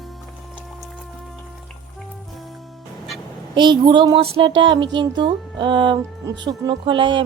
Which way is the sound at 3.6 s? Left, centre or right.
Centre.